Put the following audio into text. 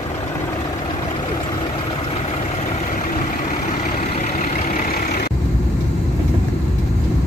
(no speech)